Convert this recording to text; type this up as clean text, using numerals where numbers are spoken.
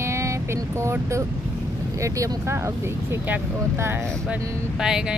Pin code ATM का। अब देखिए क्या होता है, बन पाएगा।